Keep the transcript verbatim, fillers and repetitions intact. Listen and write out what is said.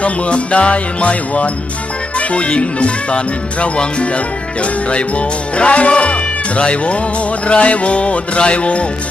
ก็เมือบได้ไม่หวัน ผู้หญิงหนุ่มสันระวังจะเจอไรโว ไรโว ไรโวไรโวไรโว